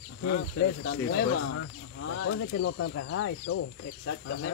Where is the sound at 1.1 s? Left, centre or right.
Left.